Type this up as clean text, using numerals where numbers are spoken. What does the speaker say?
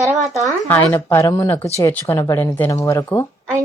ఆయన పరమునకు చేర్చుకొనబడిన దినము వరకు.